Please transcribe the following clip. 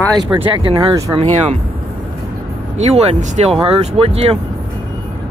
Holly's protecting hers from him. You wouldn't steal hers, would you?